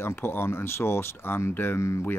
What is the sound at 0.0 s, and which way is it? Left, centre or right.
Speech, left.